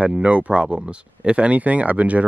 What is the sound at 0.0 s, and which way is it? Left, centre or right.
Speech, right.